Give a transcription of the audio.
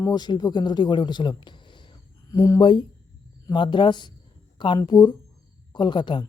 শিল্পকেন্দ্রটি গড়ে উঠেছিল? মুম্বাই, মাদ্রাস, কানপুর, কলকাতা।